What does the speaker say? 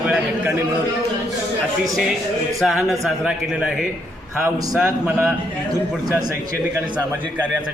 सगळ्या घटकांनी मिळून अतिशय उत्साहानं साजरा केलेला आहे. हा उत्साह मला इथून पुढच्या शैक्षणिक आणि सामाजिक कार्यासाठी.